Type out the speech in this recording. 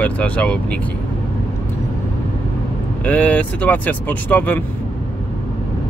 Huberta Żałobniki. Sytuacja z pocztowym.